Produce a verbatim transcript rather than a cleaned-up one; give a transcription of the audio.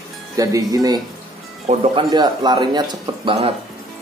Jadi gini, kodok kan dia larinya cepet banget.